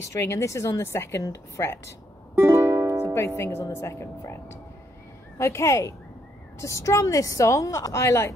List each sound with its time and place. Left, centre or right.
0.0 s speech: left
2.3 s music: right
3.2 s speech: left